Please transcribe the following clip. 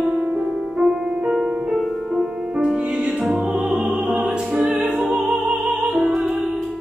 Die dort gewonnen.